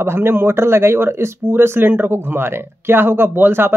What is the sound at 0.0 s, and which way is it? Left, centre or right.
Speech, right.